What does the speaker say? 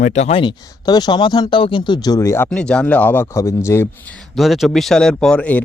এটা হয়নি। তবে সমাধানটাও কিন্তু জরুরি। আপনি জানলে অবাক হবেন যে 2024 সালের পর এর